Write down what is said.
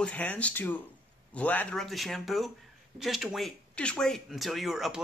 Hands to lather up the shampoo. Just wait until you are uploading.